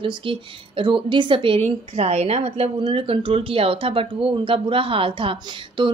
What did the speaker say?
उसकी disappearing cry ना, मतलब उन्होंने कंट्रोल किया होता था बट वो उनका बुरा हाल था। तो।